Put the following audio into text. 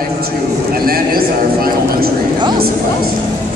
And that is our final entry in this class.